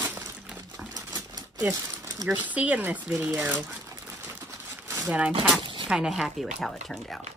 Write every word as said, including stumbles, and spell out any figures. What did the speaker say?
If you're seeing this video, then I'm ha- kind of happy with how it turned out.